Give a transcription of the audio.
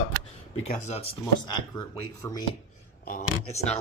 Because that's the most accurate weight for me. It's not